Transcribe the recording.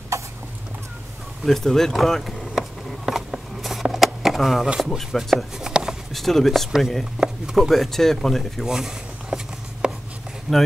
Lift the lid back. Ah, that's much better. It's still a bit springy. You put a bit of tape on it if you want. Now.